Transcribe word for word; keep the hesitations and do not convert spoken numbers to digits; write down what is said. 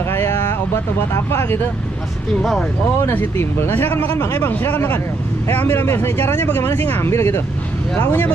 Kayak obat-obat apa gitu. Nasi timbal itu. Oh, nasi timbel. Nah, silakan makan, Bang. Eh, Bang, silakan makan. Eh, ambil ambil. Caranya bagaimana sih ngambil gitu? Lauknya.